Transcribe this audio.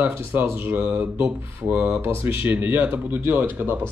Ставьте сразу же доп. Просвещение. Я это буду делать, когда